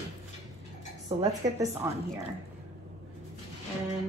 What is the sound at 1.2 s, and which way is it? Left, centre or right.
Speech, centre.